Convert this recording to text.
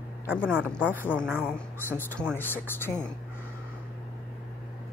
I've been out of Buffalo now since 2016.